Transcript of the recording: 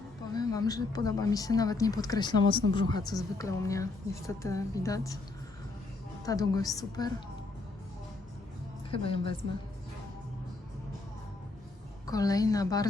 Powiem Wam, że podoba mi się, nawet nie podkreśla mocno brzucha, co zwykle u mnie niestety widać. Ta długość super. Chyba ją wezmę. Kolejna bardzo